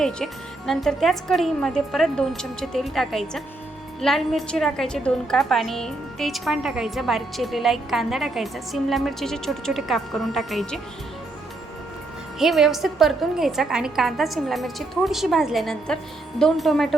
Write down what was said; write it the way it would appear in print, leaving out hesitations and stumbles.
घ्यायचे. नंतर त्याच कढईमध्ये परत 2 चमचे तेल टाकायचं, लाल मिरची टाकायची 2 काप आणि तेजपान टाकायचं, बारीक चिरलेला एक कांदा टाकायचा, सिमला मिरचीचे छोटे छोटे काप करून टाकायचे. हे व्यवस्थित परतून घ्यायचं आणि कांदा सिमला मिरची थोडीशी भाजल्यानंतर 2 टोमॅटो.